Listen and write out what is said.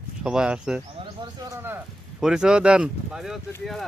সবাই আসছে। পরিচয় দেন।